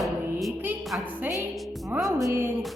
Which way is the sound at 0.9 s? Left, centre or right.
Right.